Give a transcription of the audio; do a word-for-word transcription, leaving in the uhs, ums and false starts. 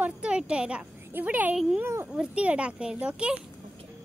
പുറത്തു പോയിട്ട് വരാം. ഇവിടെ എങ്ങും വൃത്തികേടാക്കരുത്. ഓക്കെ.